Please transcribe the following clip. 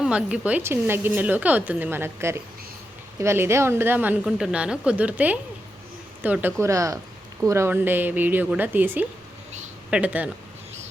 మగ్గిపోయి చిన్న గిన్నెలోకి అవుతుంది మనకు కర్రీ. ఇవాళ ఇదే వండుదాం అనుకుంటున్నాను. కుదిరితే తోటకూర కూర వండే వీడియో కూడా తీసి పెడతాను.